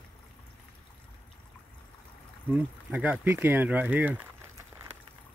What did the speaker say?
I got pecans right here.